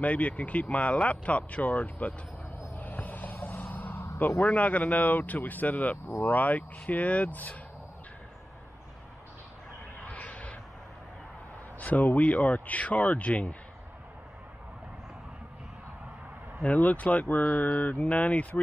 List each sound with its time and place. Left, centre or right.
0.0 s speech: left
2.8 s music: left
3.9 s a sound: left
4.6 s speech: left
9.9 s vehicle: left
11.8 s speech: left
16.6 s speech: left